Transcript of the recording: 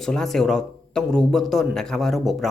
โซลาร์เซลล์เราต้องรู้เบื้องต้นนะครับว่าระบบเรา